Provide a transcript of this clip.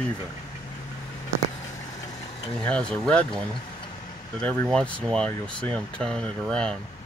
And he has a red one that every once in a while you'll see him towing it around.